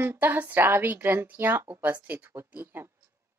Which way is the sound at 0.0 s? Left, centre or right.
Right.